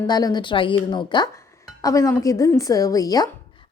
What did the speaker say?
എന്തായാലും ഒന്ന് ട്രൈ ചെയ്ത് നോക്കുക. അപ്പോൾ നമുക്കിത് സെർവ് ചെയ്യാം.